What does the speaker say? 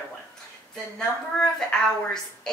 One. The number of hours